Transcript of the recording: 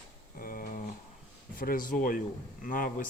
Фрезою на